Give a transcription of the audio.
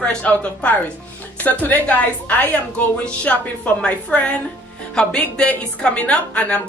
Fresh out of Paris. So today, guys, I am going shopping for my friend. Her big day is coming up and I'm